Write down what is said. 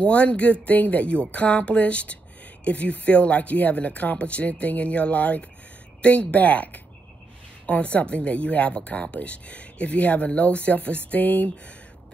One good thing that you accomplished. If you feel like you haven't accomplished anything in your life, think back on something that you have accomplished. If you're having low self-esteem,